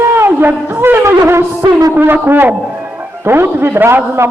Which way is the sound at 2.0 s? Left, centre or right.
Right.